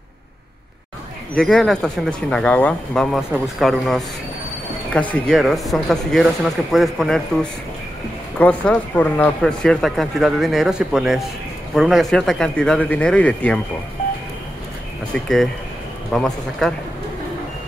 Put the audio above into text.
Llegué a la estación de Shinagawa, vamos a buscar unos casilleros. Son casilleros en los que puedes poner tus cosas por una cierta cantidad de dinero, si pones por una cierta cantidad de dinero y de tiempo. Así que vamos a sacar.